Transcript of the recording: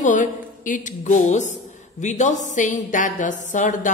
However, it goes without saying that the Sardar.